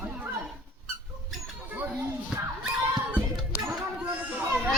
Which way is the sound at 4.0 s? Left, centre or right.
Right.